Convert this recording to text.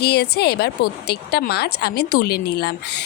গিয়েছে। এবার প্রত্যেকটা মাছ আমি তুলে নিলাম।